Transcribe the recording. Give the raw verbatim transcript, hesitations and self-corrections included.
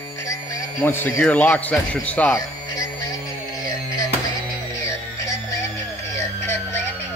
Once the gear locks, that should stop.